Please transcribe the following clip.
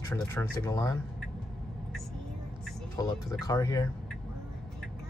Turn the turn signal on. Pull up to the car here.